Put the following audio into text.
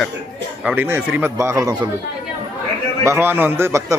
அப்படின்னு ஸ்ரீமத் பாகவதம் சொல்லுது. பகவான் வந்து பக்த